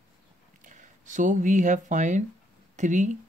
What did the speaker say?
So we have find three